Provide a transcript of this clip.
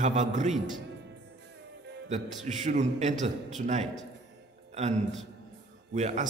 Have agreed that you shouldn't enter tonight, and we are.